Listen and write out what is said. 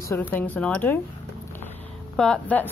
Sort of things than I do. But that's